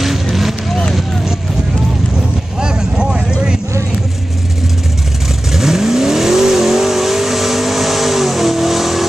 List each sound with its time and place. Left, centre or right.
0.0 s vehicle: centre
2.1 s vehicle: centre
5.5 s vehicle: centre